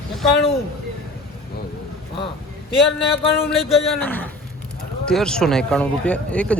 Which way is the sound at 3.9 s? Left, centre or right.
Centre.